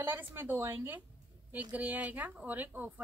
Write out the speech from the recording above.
Colour इसमें दो आएंगे, एक ग्रे आएगा और एक ऑफ।